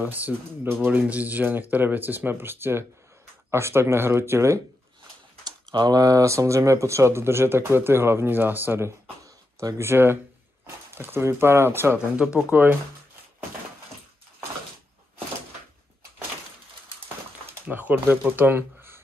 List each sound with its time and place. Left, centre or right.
0.0 s speech: right
5.9 s speech: right
12.2 s speech: centre
12.4 s speech: right
17.6 s speech: right